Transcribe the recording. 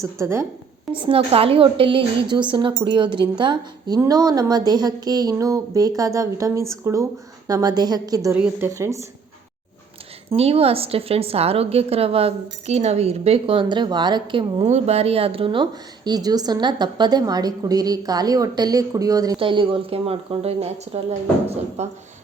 Friends, ನಾವು ಖಾಲಿ ಹೊಟ್ಟೆಯಲ್ಲಿ ಈ ಜ್ಯೂಸನ್ನು ಕುಡಿಯೋದ್ರಿಂದ ಇನ್ನೂ ನಮ್ಮ ದೇಹಕ್ಕೆ ಇನ್ನೂ ಬೇಕಾದ ವಿಟಮಿನ್ಸ್ಗಳು ನಮ್ಮ ದೇಹಕ್ಕೆ ದೊರೆಯುತ್ತೆ ಫ್ರೆಂಡ್ಸ್. ನೀವು ಅಷ್ಟೇ ಫ್ರೆಂಡ್ಸ್, ಆರೋಗ್ಯಕರವಾಗಿ ನಾವು ಇರಬೇಕು ಅಂದರೆ ವಾರಕ್ಕೆ 3 ಬಾರಿ ಆದ್ರೂ ಈ ಜ್ಯೂಸನ್ನು ತಪ್ಪದೇ ಮಾಡಿ ಕುಡೀರಿ. ಖಾಲಿ ಹೊಟ್ಟೆಯಲ್ಲಿ ಕುಡಿಯೋದ್ರಿಂದ ಇಲ್ಲಿ ಹೋಲಿಕೆ ಮಾಡಿಕೊಂಡ್ರೆ ನ್ಯಾಚುರಲಾಗಿ ಒಂದು ಸ್ವಲ್ಪ.